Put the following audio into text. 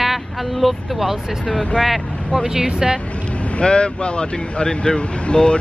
Yeah, I loved the waltzes, they were great. What would you say? Well, I didn't do loads.